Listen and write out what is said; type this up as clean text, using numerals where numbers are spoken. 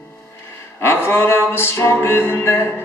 I thought I was stronger than that.